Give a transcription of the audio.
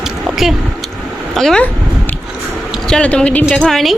ওকে ওকে মা, চলো তোমাকে ডিমটা খাওয়াই নেই।